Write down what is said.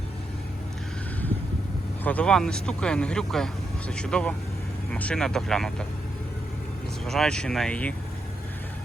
Ходова не стукає, не грюкає, все чудово, машина доглянута, незважаючи на її.